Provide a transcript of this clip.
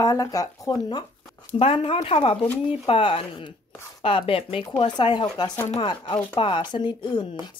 ແລ້ວກະຄົນເນາະ. ບ້ານເຮົາຖ້າວ່າບໍ່ມີປາ ປາແບບແມ່ຄົວໃສ່ ເຮົາກໍສາມາດເອົາປາຊະນິດອື່ນໃ